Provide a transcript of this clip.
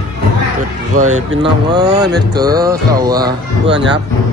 Tuyệt vời ꞌpi ꞌnọng ơi, mết cớ khảu ꞌpưa nháp.